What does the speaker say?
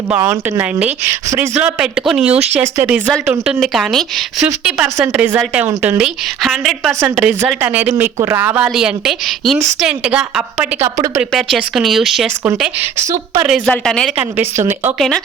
బాగుంటుందండి. ఫ్రిడ్జ్లో పెట్టుకుని యూస్ చేస్తే రిజల్ట్ ఉంటుంది, కానీ 50% రిజల్టే ఉంటుంది. 100% రిజల్ట్ అనేది మీకు రావాలి అంటే ఇన్స్టెంట్గా అప్పటికప్పుడు ప్రిపేర్ చేసుకుని యూస్ చేసుకుంటే సూపర్ రిజల్ట్ అనేది కనిపిస్తుంది. ఓకేనా?